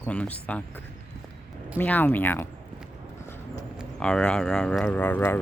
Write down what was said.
Konuşsak. Miyav miyav. Ar ar ar ar ar.